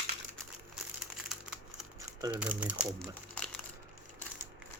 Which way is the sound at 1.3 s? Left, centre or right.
Centre.